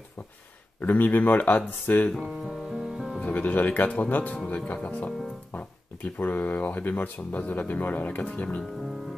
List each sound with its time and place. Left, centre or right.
0.7 s speech: left
2.2 s music: centre
3.2 s speech: left